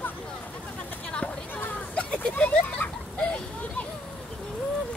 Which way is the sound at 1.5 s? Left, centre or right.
Left.